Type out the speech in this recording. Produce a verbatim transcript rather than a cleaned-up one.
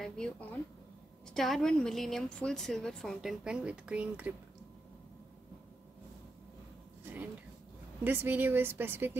Review on Star One Millennium Full Silver Fountain Pen with green grip. And this video is specifically